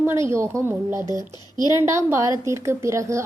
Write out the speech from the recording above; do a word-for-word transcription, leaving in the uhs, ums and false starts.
திருமண யோகம் உள்ளது. இரண்டாம் வாரத்திற்கு பிறகு.